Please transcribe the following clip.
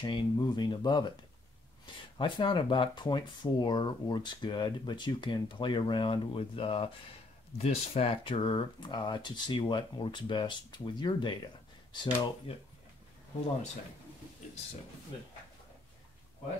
Chain moving above it. I found about 0.4 works good, but you can play around with this factor to see what works best with your data. So, hold on a second. What?